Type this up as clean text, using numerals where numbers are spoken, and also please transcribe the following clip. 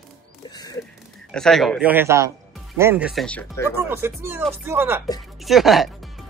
最後、良平さん、メンデス選手。これもう説明の必要がない。必要がない。